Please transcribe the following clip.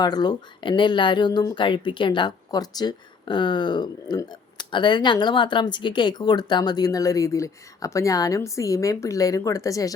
പാടുള്ളൂ, എന്നെ എല്ലാവരും ഒന്നും കഴിപ്പിക്കേണ്ട, കുറച്ച്, അതായത് ഞങ്ങൾ മാത്രം അമ്മച്ചിക്ക് കേക്ക് കൊടുത്താൽ മതി എന്നുള്ള രീതിയിൽ. അപ്പോൾ ഞാനും സീമയും പിള്ളേരും കൊടുത്ത ശേഷം.